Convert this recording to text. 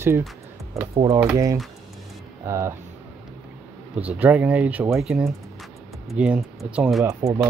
2, about a $4 game. Was a Dragon Age Awakening. Again, it's only about $4.